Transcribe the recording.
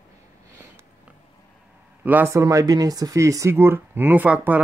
Lasă-l mai bine să fie sigur, nu fac.